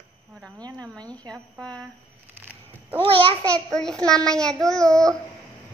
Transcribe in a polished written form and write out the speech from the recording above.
Orangnya namanya siapa? Tunggu ya, saya tulis namanya dulu.